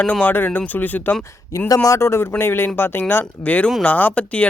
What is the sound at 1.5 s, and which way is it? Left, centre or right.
Speech, left.